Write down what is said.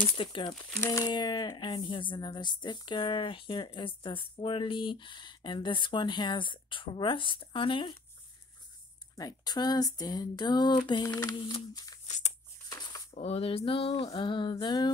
Sticker up there, and here's another sticker. Here is the swirly, and this one has trust on it. Like trust and obey. Oh, there's no other.